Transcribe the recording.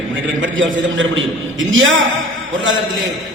முன்னேற்ற வேண்டும். இந்தியாவில் செய்த முன்னேற முடியும். இந்தியா பொருளாதாரத்திலே.